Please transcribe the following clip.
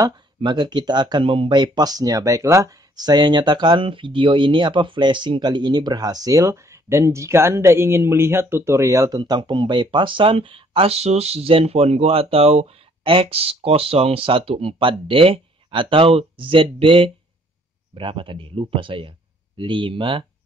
Maka kita akan membypassnya. Baiklah, saya nyatakan video ini flashing kali ini berhasil. Dan jika Anda ingin melihat tutorial tentang pembypassan Asus Zenfone Go atau X014D atau ZB berapa tadi? Lupa saya. 5.